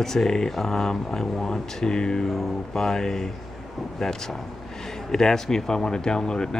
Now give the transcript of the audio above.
Let's say I want to buy that song. It asks me if I want to download it.